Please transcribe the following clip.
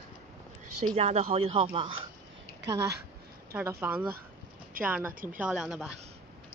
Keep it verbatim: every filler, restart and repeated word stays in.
谁家的好几套房？看看这儿的房子，这样的挺漂亮的吧？